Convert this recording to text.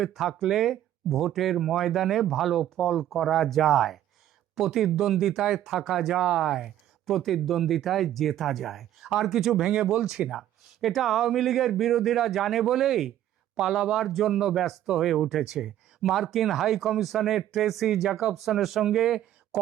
থাকলে ভোটের ময়দানে ভালো ফল করা যায়, প্রতিদ্বন্দ্বিতায় থাকা যায়, প্রতিদ্বন্দ্বিতায় জেতা যায়। আর কিছু ভেঙে বলছি না। এটা আওয়ামী লীগের বিরোধীরা জানে বলেই পালাবার জন্য ব্যস্ত হয়ে উঠেছে। মার্কিন হাই কমিশনের ট্রেসি জ্যাকবসনের সঙ্গে।